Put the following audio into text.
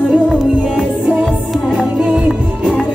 서로의 세상이.